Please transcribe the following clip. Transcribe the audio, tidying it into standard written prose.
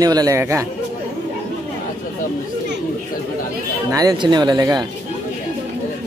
वाला लेगा क्या? नारियल छीलने वाला लेगा?